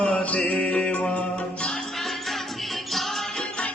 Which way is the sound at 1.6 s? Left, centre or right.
Centre.